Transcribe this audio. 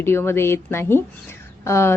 व्हिडिओमध्ये येत नाही.